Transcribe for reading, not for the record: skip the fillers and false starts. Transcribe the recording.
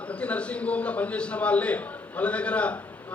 ప్రతి నర్సింగ్ హోమ్లో పనిచేసిన వాళ్ళే వాళ్ళ దగ్గర.